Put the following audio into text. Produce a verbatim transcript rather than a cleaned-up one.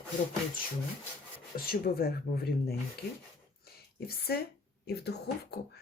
Прокручу, щоб верх був рівненький. І все, і в духовку.